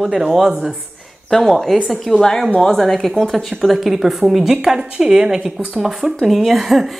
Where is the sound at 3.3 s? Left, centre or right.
Centre.